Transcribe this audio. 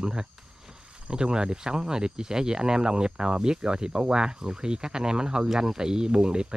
Thôi. Nói chung là Điệp sống, Điệp chia sẻ với anh em đồng nghiệp nào mà biết rồi thì bỏ qua, nhiều khi các anh em nó hơi ganh tị buồn Điệp.